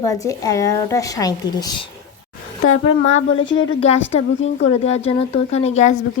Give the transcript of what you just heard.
বাজে 11:37। তারপরে মা বলেছিল একটু গ্যাসটা বুকিং করে দেওয়ার জন্য, তো ওখানে গ্যাস বুকিং।